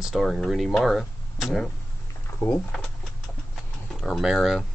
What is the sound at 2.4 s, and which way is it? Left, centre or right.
Speech, left.